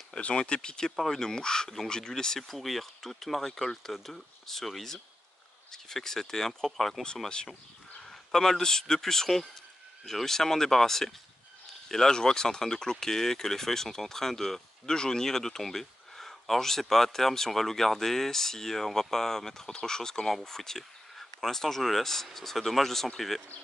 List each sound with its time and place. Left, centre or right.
0.2 s speech: centre